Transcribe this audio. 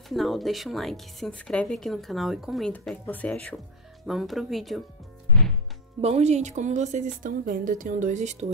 No final, deixa um like, se inscreve aqui no canal e comenta o que é que você achou. Vamos pro vídeo! Bom, gente, como vocês estão vendo, eu tenho dois estojos.